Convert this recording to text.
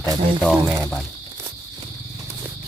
แต่ใบตองแน่บัด